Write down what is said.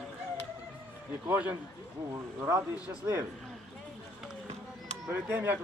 І кожен був радий і щасливий. Перед тим, як